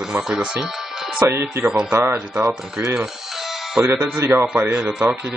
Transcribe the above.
Alguma coisa assim. Isso aí, fica à vontade e tal, tranquilo. Poderia até desligar o aparelho e tal, que ele